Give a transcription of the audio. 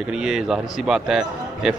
लेकिन ये ज़ाहिर सी बात है।